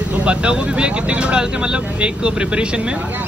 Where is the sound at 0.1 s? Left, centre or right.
Right.